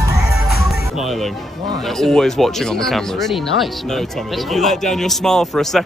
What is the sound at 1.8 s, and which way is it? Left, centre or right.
Speech, centre.